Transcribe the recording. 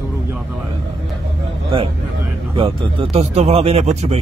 Budou dělat, ale To je, to jedno. Jo, to v hlavě nepotřebuješ.